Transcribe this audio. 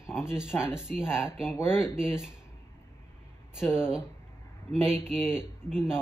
I'm just trying to see how I can word this to make it,